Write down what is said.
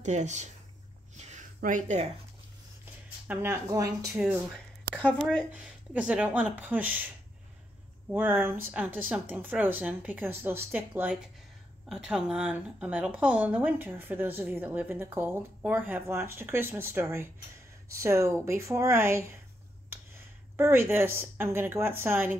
This right there. I'm not going to cover it because I don't want to push worms onto something frozen, because they'll stick like a tongue on a metal pole in the winter, for those of you that live in the cold or have watched A Christmas Story. So before I bury this, I'm going to go outside and